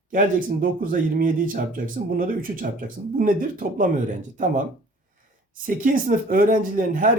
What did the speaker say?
Geleceksin 9'a 27'yi çarpacaksın. Buna da 3'ü çarpacaksın. Bu nedir? Toplam öğrenci. Tamam. 8. sınıf öğrencilerin her